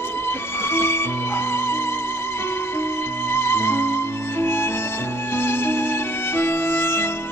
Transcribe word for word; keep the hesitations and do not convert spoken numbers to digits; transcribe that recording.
(no speech)